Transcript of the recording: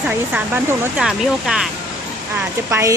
สาวอีสานบ้านทุ่งเนาะจ้ามีโอกาส จะไป